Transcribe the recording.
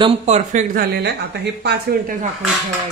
एकदम परफेक्ट झालेलं आहे. आता हे 5 मिनिटं झाकून ठेवायचं.